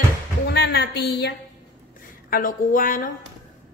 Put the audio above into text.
Una natilla a lo cubano.